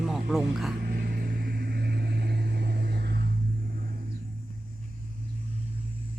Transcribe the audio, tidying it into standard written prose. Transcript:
หมอกลงค่ะ